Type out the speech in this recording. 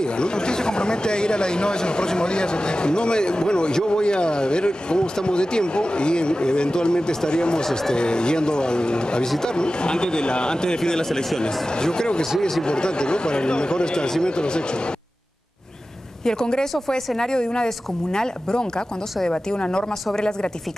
¿No? ¿Usted se compromete a ir a la DINOES en los próximos días? Bueno, yo voy a ver cómo estamos de tiempo y eventualmente estaríamos yendo a visitar, ¿no? Antes del fin de las elecciones. Yo creo que sí es importante, ¿no? Para el mejor esclarecimiento de los hechos. Y el Congreso fue escenario de una descomunal bronca cuando se debatía una norma sobre las gratificaciones.